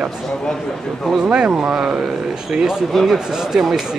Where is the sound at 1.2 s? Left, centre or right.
Right.